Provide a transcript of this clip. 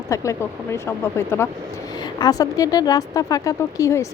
থাকলে কখনোই সম্ভব হইতো না। আসাদ গেটের রাস্তা ফাঁকা তো কি হয়েছে?